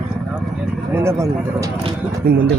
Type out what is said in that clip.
ಮುಂದೆ ಬಂದಿದ್ರು. ನಿಮ್ಮ ಮುಂದೆ.